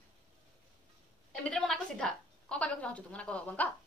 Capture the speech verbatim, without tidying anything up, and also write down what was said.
ଏମିତିରେ ମୋ ନାକ ସିଧା, କଣ କହିବାକୁ ଚାହୁଁଛୁ ତୁ? ମୋ ନାକ ବଙ୍କା?